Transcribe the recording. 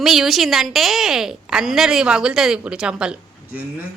Mummy చూసిందంటే అందరిది పగులుతుంది ఇప్పుడు చంపలు. జున్ను.